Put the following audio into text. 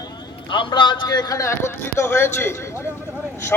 আমরা আজকে এখানে একত্রিত হয়েছি।